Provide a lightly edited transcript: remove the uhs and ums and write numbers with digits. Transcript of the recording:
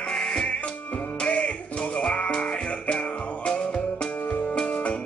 They throw the wire down.